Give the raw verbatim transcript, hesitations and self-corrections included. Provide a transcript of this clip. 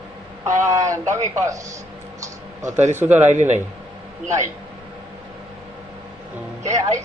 अं, दहावी पास. तरीसुद्धा राहिली नाही? नाही. ते आई.